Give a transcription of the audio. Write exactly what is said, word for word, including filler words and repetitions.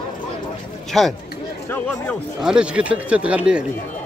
شحال؟ تا هو مية وستة. علاش قلت لك تتغلي عليا؟